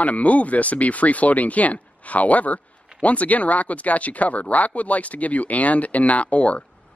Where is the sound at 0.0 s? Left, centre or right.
Left.